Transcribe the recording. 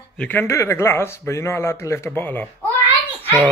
You can do it in a glass, but you're not allowed to lift the bottle up. Oh, I